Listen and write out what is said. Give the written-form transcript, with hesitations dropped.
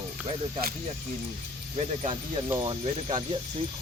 แวะโดยการที่จะกิน แวะโดยการที่จะนอน แวะโดยการที่จะซื้อ